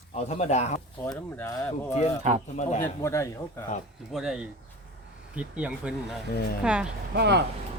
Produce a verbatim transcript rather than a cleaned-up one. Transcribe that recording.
เอาธรรมดาครับ ขอธรรมดา ธูปเทียน เพราะว่า ครับ ธรรมดา เขาเฮ็ดบ่ได้เขาก็ ครับ สิบ่ได้ผิดอิหยังเพิ่นนะ เออ ค่ะ ถ้า